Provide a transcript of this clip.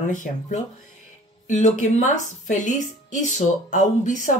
Un ejemplo, lo que más feliz hizo a un bisabuelo.